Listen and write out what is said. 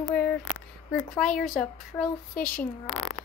Requires a pro fishing rod.